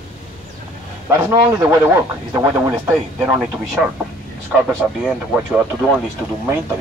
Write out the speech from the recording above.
But it's not only the way they work, it's the way they will stay. They don't need to be sharp. Scalpers at the end, what you have to do only is to do maintenance.